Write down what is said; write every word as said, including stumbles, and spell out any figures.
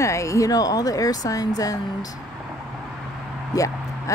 You know, all the air signs and yeah.